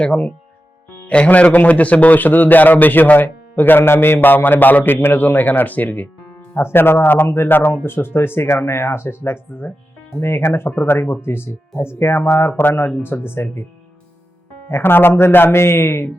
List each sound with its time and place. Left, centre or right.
0.0 s a man's voice: centre
6.5 s speech: left
14.7 s speech: left